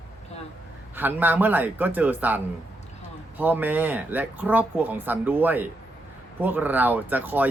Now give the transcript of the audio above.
ค่ะ หันมาเมื่อไหร่ก็เจอซัน ค่ะ พ่อแม่และครอบครัวของซันด้วย พวกเราจะคอย